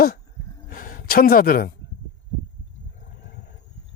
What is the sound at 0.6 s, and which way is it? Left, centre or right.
A woman's voice, left.